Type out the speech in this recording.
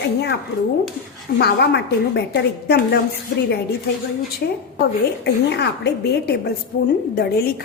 અહીંયા આપણું માવા માટેનું બેટર એકદમ lumps free ready થઈ ગયું છે. હવે અહીંયા આપણે 2 ટેબલ સ્પૂન દળેલી.